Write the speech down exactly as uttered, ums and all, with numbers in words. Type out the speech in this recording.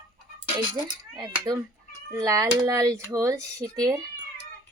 এই যে একদম লাল লাল ঝোল শীতের।